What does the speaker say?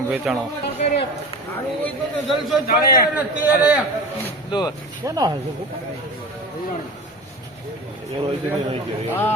વેચાણો.